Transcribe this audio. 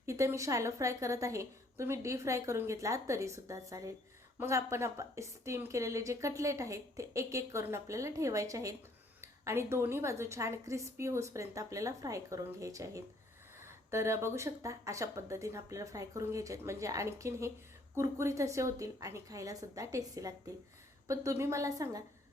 इथे मी shallow fry करत आहे, तुम्ही डीप फ्राय करून घेतला तरीसुद्धा चालेल. मग आपण स्टीम केलेले जे कटलेट आहेत ते एक एक करून आपल्याला ठेवायचे आहेत आणि दोन्ही बाजू छान क्रिस्पी होसपर्यंत आपल्याला फ्राय करून घ्यायचे आहेत. तर बघू शकता, अशा पद्धतीने आपल्याला फ्राय करून घ्यायचे आहेत, म्हणजे आणखीन हे कुरकुरीत असे होतील आणि खायलासुद्धा टेस्टी लागतील. पण तुम्ही मला सांगा.